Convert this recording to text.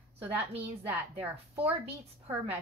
So that means that there are 4 beats per measure.